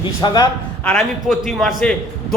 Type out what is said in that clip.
20,000, আর আমি প্রতি মাসে।